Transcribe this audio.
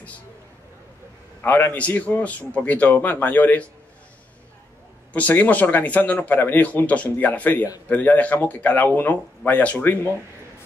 Ahora mis hijos, un poquito más mayores, pues seguimos organizándonos para venir juntos un día a la feria, pero ya dejamos que cada uno vaya a su ritmo.